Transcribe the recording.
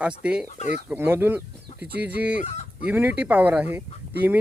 असते एक मधून तिची जी इम्युनिटी पॉवर आहे ती.